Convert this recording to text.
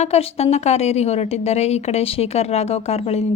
ಆಕರ್ಷ್ ತನ್ನ ಕಾರೇರಿ ಹೊರಟಿದ್ದರೆ ಈ ಕಡೆ ಶೇಖರ್ ರಾಘವ್ ಕಾರ್ ಬಳಿ.